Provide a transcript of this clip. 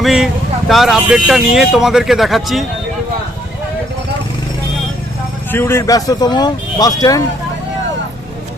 আমি তার আপডেটটা নিয়ে তোমাদেরকে দেখাচ্ছি। সিউড়ির ব্যস্ততম বাস স্ট্যান্ড।